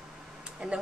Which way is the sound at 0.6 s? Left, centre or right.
Right.